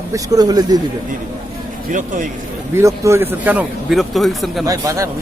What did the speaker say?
26 করে হলে দিয়ে দিবেন। দিয়ে দিব। বিরক্ত হয়ে গেছি ভাই। বিরক্ত হয়ে গেছেন কেন? বিরক্ত হয়ে গেছেন কেন? ভাই, বাজার।